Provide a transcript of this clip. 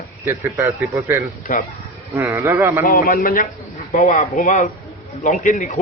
70-80% ครับ แล้วก็มัน พอมันยังเพราะว่าผมว่าลองกินอีก